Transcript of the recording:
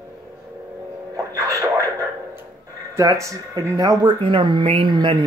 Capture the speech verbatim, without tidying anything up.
What you started. That's now we're in our main menu.